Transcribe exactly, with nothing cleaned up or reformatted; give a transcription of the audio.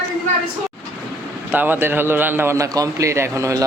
তা আমাদের হলো রান্না বান্না কমপ্লিট, এখন হলো।